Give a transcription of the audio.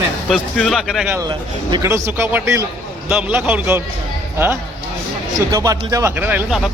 35 भाकऱ्या खाल्ला. इकडं सुका पाटील दमला खाऊन खाऊन. हा, सुका पाटीलच्या भाकऱ्या राहिल्या ताटात.